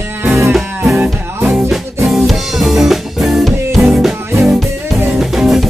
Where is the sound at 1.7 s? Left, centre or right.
Centre.